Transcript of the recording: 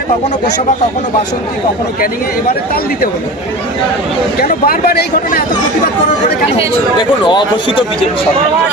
কখনো গোসাবা, কখনো বাসন্তী, কখনো ক্যানিংয়ে, এবারে তাল দিতে হলো কেন? বারবার এই ঘটনা এত প্রতিবাদ করার পরে কেন হচ্ছে? দেখুন, অঘোষিত বিজেপি সরকার।